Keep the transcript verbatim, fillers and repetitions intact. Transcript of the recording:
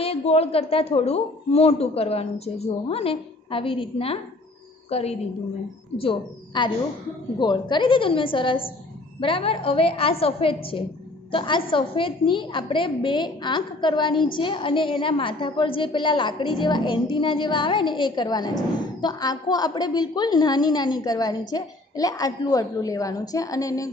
એ ગોળ કરતાં થોડું મોટું કરવાનું છે. જો હા ને, આવી રીતના કરી દીધું મેં. જો આ રહ્યું ગોળ કરી દીધું ને મેં, સરસ, બરાબર. હવે આ સફેદ છે, તો આ સફેદની આપણે બે આંખ કરવાની છે અને એના માથા પર જે પેલા લાકડી જેવા એન્ટીના જેવા આવે ને એ કરવાના છે. તો આંખો આપણે બિલકુલ નાની નાની કરવાની છે, એટલે આટલું આટલું લેવાનું છે અને એને.